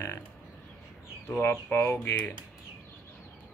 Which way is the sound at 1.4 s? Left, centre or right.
Left.